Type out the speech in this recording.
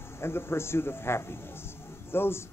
and the pursuit of happiness. Those